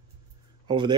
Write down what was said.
Over there.